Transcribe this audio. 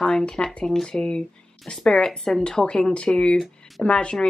Time connecting to spirits and talking to imaginary